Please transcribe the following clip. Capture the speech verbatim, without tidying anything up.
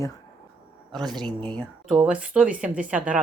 Розрівнюю. Готове сто вісімдесят градусів.